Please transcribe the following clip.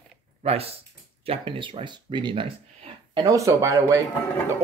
Rice, Japanese rice, really nice. And also, by the way, the